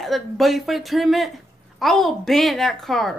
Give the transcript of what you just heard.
Buddyfight tournament, I will ban that card.